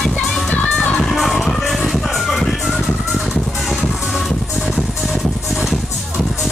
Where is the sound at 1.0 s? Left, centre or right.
Centre.